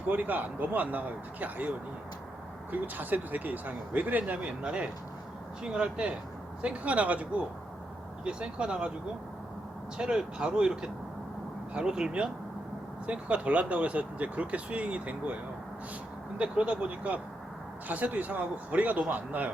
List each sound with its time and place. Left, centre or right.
0.1 s speech: right
2.7 s speech: right
10.0 s speech: centre
16.4 s speech: centre